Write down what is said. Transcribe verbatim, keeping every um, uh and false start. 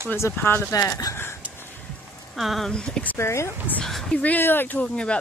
was a part of that um, experience. I really like talking about